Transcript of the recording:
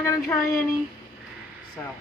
Gonna try any. So.